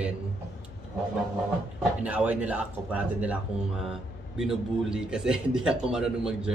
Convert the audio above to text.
Inaaway nila ako, parati nila akong binubuli kasi hindi ako marunong mag.